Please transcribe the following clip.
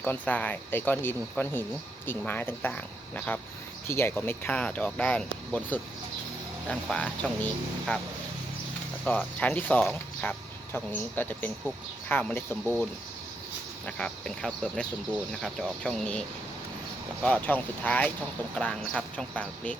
ก้อนทรายไอ้ก้อนดินก้อนหินกิ่งไม้ต่างๆนะครับ ที่ใหญ่กว่าเม็ดข้าวจะออกด้านบนสุด ด้านขวาช่องนี้ครับ แล้วก็ชั้นที่2ครับช่องนี้ก็จะเป็นพวกข้าวเมล็ดสมบูรณ์ นะครับ เป็นข้าวเปลือกเมล็ดสมบูรณ์นะครับ จะออกช่องนี้ แล้วก็ช่องสุดท้ายช่องตรงกลางนะครับ ช่องปากเล็ก